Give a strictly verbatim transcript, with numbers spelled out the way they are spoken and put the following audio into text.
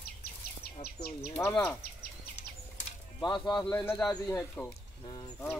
अब तो ये मामा बांस वांस ले न जा दी है को। हाँ।